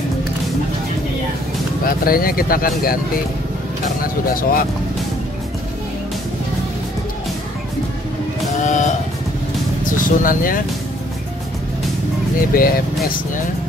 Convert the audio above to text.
Baterainya kita akan ganti karena sudah soak. Susunannya ini BMS-nya.